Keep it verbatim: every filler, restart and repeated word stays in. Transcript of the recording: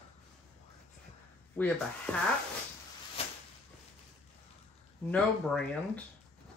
We have a hat. No brand.